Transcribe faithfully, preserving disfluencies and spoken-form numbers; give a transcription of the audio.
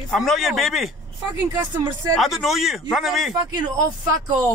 I'm not your baby. Fucking customer service. I don't know you. You Run away. Fucking oh fuck off.